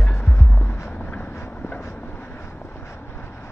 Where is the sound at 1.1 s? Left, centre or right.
Left.